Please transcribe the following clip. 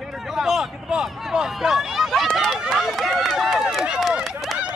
Get the ball, get the ball, get the ball, let's go.